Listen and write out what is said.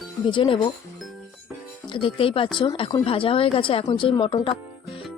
ভেজে নেব। তো দেখতেই পাচ্ছ এখন ভাজা হয়ে গেছে। এখন যেই মটনটা